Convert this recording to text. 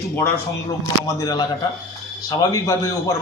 Border সংলগ্ন আমাদের এলাকাটা, স্বাভাবিকভাবে ওপার।